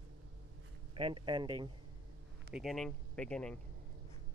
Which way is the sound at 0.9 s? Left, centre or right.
Centre.